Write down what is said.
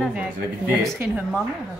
Dus dan heb je dit. En misschien hun mannen.